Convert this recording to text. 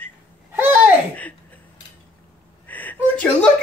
Hey! Would you look